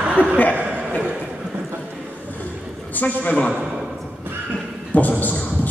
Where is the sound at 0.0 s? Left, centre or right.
Right.